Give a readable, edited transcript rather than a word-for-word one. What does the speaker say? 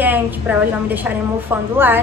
Gente, pra elas não me deixarem mofando lá.